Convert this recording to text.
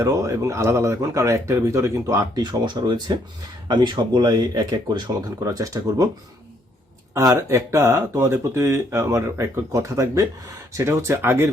এবং আলাদা আলাদা করুন, কারণ একটার ভিতরে কিন্তু 8টি সমস্যা রয়েছে। আমি সবগুলাই এক এক করে সমাধান করার চেষ্টা করব। আর একটা তোমাদের প্রতি আমার এক কথা থাকবে, সেটা হচ্ছে আগের